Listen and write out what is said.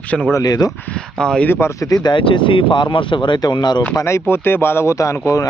Option కూడా లేదు. ఇది పరిస్థితి. దయచేసి ఫార్మర్స్ ఎవరైతే ఉన్నారో పని అయిపోతే బాధ పోతా.